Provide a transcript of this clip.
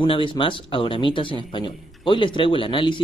Una vez más a Doramitas en Español. Hoy les traigo el análisis.